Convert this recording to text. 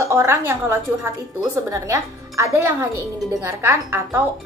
Orang yang kalau curhat itu sebenarnya ada yang hanya ingin didengarkan atau